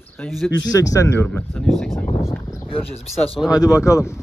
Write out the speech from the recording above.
Sen 175 180 diyorum ben. Sen 180 diyorsun. Göreceğiz. Bir saat sonra. Hadi bakalım.